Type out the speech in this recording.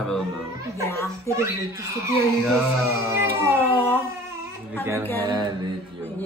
Været med. Ja, det er det vigtigste. De har hygget sig. Åh, Vi vil gerne have lidt, jo.